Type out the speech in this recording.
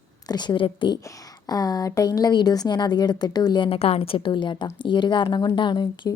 തൃശ്ശൂരെത്തി. ട്രെയിനിലെ വീഡിയോസ് ഞാൻ അധികം എടുത്തിട്ടുമില്ല, എന്നെ കാണിച്ചിട്ടുമില്ല കേട്ടോ. ഈ ഒരു കാരണം കൊണ്ടാണ് എനിക്ക്.